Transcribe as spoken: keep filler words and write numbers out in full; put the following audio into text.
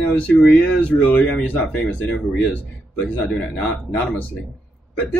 Knows who he is, really. I mean, he's not famous. They know who he is, but he's not doing it not anonymously. But this